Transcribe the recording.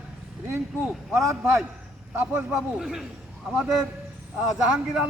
রিঙ্কু, ফরহাদ ভাই, তাপস বাবু, আমাদের জাহাঙ্গীর।